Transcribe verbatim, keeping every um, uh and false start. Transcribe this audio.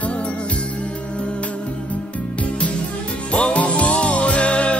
Fa cuore.